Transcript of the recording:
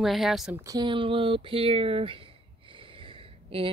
I have some cantaloupe here.